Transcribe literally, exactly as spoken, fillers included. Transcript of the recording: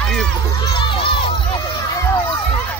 Kivu.